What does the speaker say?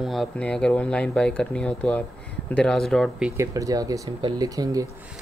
आपने अगर online bye करनी हो तो आप daraz.pk पर जाके सिंपल लिखेंगे।